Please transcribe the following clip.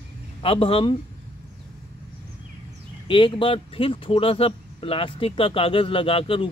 अब हम एक बार फिर थोड़ा सा प्लास्टिक का कागज़ लगाकर।